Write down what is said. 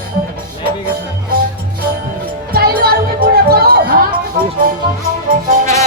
তাইলে আর উনি পুরে বলো। হ্যাঁ।